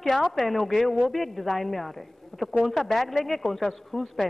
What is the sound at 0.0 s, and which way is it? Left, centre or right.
A woman's voice, centre.